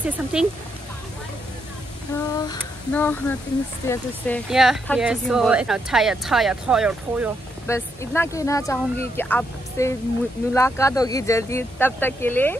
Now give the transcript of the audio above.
Say something? No, nothing is there to say. Yeah, so tired, tired, tired, tired. बस इतना कहना चाहूँगी कि आपसे मुलाकात होगी जल्दी, तब तक के लिए।